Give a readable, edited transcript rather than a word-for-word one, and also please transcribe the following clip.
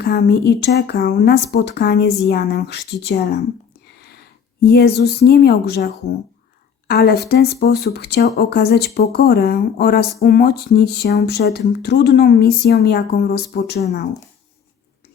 I czekał na spotkanie z Janem Chrzcicielem. Jezus nie miał grzechu, ale w ten sposób chciał okazać pokorę oraz umocnić się przed trudną misją, jaką rozpoczynał.